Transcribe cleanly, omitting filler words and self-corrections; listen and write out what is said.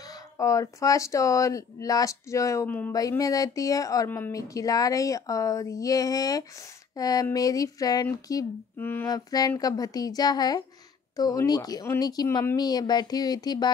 और फर्स्ट और लास्ट जो है वो मुंबई में रहती है और मम्मी खिला रही है। और ये है मेरी फ्रेंड का भतीजा है, तो उन्हीं की मम्मी ये बैठी हुई थी।